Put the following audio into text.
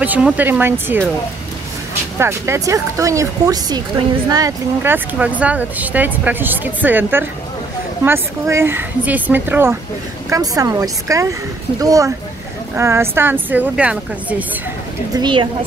Почему-то ремонтируют. Так, для тех, кто не в курсе и кто не знает, Ленинградский вокзал — это, считайте, практически центр Москвы. Здесь метро Комсомольская. До станции Лубянка здесь две.